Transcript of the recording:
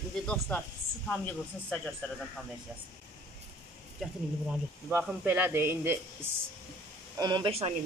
İndi dostlar, su tam yığılsın, sizə göstərəcəm tam versiyası. Gətir indi buranı götür. Baxın belədir. İndi 10-15 saniyə.